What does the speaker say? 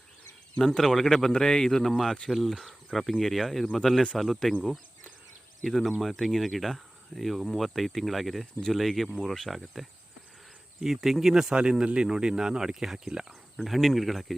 ನಂತರ ಒಳಗಡೆ ಬಂದರೆ ಇದು ನಮ್ಮ actual cropping area. ಇದು ಮೊದಲನೇ ಸಾಲು ತೆಂಗು. ಇದು ನಮ್ಮ ತೆಂಗಿನ ಗಿಡ. ಇವಾಗ 35 ತಿಂಗಳಾಗಿದೆ, ಜುಲೈಗೆ 3 ವರ್ಷ ಆಗುತ್ತೆ. ಈ ತೆಂಗಿನ ಸಾಲಿನಲ್ಲಿ ನೋಡಿ, ನಾನು ಅಡಿಕೆ ಹಾಕಿಲ್ಲ, ನೋಡಿ, ಹಣ್ಣಿನ ಗಿಡಗಳು ಹಾಕಿದ್ದೀನಿ.